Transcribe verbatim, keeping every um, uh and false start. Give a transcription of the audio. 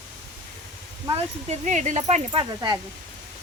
मला ते रेडीला पाणी पाजायचं आहे अजून.